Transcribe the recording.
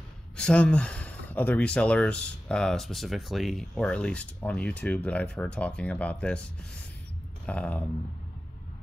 Some other resellers, specifically, or at least on YouTube that I've heard talking about this,